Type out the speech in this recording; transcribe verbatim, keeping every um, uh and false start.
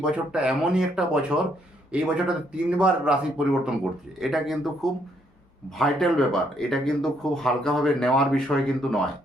বছরটা এমনই একটা বছর, এই বছরটাতে তিনবার রাশি পরিবর্তন করছে। এটা কিন্তু খুব ভাইটাল ব্যাপার, এটা কিন্তু খুব হালকাভাবে নেওয়ার বিষয় কিন্তু নয়।